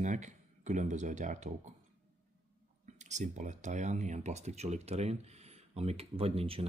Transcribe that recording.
Különböző gyártók színpalettáján, ilyen plastik csolik terén, amik vagy nincsenek.